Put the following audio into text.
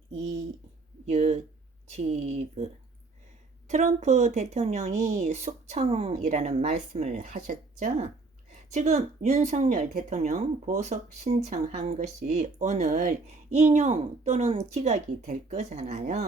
이 유튜브. 트럼프 대통령이 숙청이라는 말씀을 하셨죠. 지금 윤석열 대통령 보석 신청한 것이 오늘 인용 또는 기각이 될 거잖아요.